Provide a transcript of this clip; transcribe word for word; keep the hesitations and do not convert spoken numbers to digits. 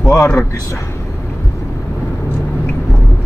Parkissa.